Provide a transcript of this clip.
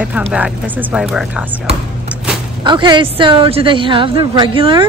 Pound bag. This is why we're at Costco. Okay, so do they have the regular?